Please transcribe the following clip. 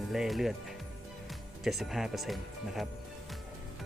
เล่เลือด 75%นะครับ